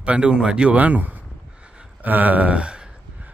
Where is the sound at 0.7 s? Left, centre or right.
Right.